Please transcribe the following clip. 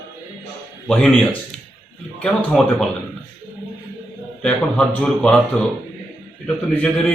বাহিনী আছে, কেন থামাতে পারলেন না? তো এখন হাত জোর করা তো এটা তো নিজেদেরই।